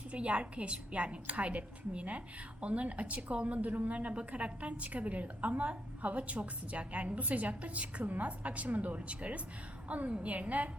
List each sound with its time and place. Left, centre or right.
0.1 s a woman's voice: right